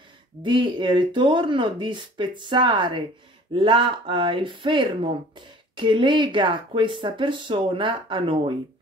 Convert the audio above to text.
Di ritorno, di spezzare il fermo che lega questa persona a noi.